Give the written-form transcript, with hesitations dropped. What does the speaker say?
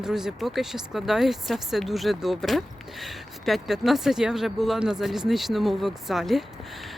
Друзі, поки що складається все дуже добре. В 5:15 я вже була на залізничному вокзалі.